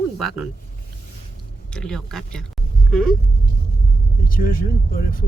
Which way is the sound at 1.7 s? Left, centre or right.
Centre.